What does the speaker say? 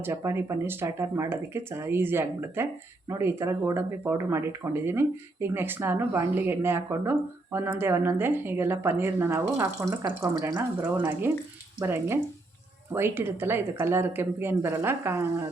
ಜಪಾನಿ paneer starter ಮಾಡೋದಕ್ಕೆ easy ಆಗಿಬಿಡುತ್ತೆ. ನೋಡಿ, ಈ ಥರ ಗೋಡಂಬಿ ಪೌಡ್ರ್ ಮಾಡಿಟ್ಕೊಂಡಿದ್ದೀನಿ. ಈಗ ನೆಕ್ಸ್ಟ್ ನಾನು ಬಾಣಲಿಗೆ ಎಣ್ಣೆ ಹಾಕ್ಕೊಂಡು ಒಂದೊಂದೇ ಒಂದೊಂದೇ ಹೀಗೆಲ್ಲ ಪನ್ನೀರನ್ನ ನಾವು ಹಾಕ್ಕೊಂಡು ಕರ್ಕೊಂಬಿಡೋಣ ಬ್ರೌನಾಗಿ ಬರೋಂಗೆ. ವೈಟ್ ಇರುತ್ತಲ್ಲ, ಇದು ಕಲರ್ ಕೆಂಪಿಗೇನು ಬರೋಲ್ಲ.